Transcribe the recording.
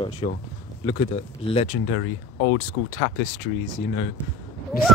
Yo, look at the legendary old school tapestries, you know.